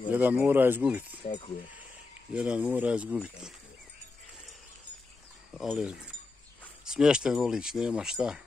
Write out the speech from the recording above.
Jedan mora izgubiti. Tako je. Jedan mora izgubiti. Ali smješten volić, nema šta.